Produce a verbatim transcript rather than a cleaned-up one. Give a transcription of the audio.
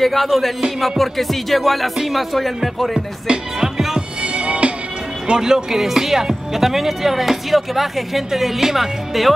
Llegado de Lima, porque si llego a la cima soy el mejor en el set. Cambio. Por lo que decía, yo también estoy agradecido que baje gente de Lima, de